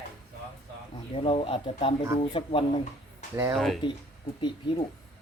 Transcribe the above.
เดี๋ยวเราอาจจะตามไปดูสักวันหนึ่ง แล้ว กุฏิผีดุ